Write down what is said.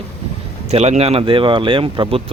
తెలంగాణ దేవాలయం ప్రభుత్వ.